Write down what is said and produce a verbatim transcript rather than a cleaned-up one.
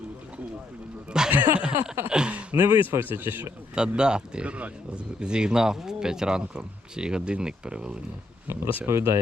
Не виспався чи що? Та да, ти зігнав в п'ять ранку, чи й годинник перевели. Ну, Розповідай.